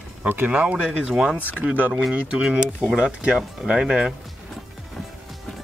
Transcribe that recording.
Okay, now there is one screw that we need to remove for that cap right there.